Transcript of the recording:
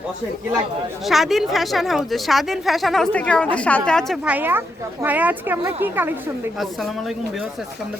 স্বাধীন ফ্যাশন হাউসে। স্বাধীন ফ্যাশন হাউস থেকে আমাদের সাথে আছে ভাইয়া। ভাইয়া, আজকে আমরা কি কালেকশন দেখব? আসসালামু আলাইকুম ভিউয়ার্স, আজকে আমরা